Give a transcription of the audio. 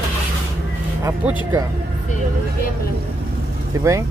Ah, puchica. Sí, ¿Sí ven?